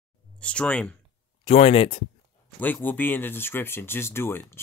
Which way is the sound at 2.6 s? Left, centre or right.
Left.